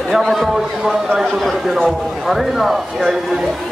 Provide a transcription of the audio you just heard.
宮本一番太鼓としての華麗な宮入り。